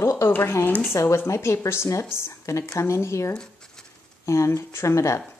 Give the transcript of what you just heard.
Little overhang, so with my paper snips, I'm going to come in here and trim it up.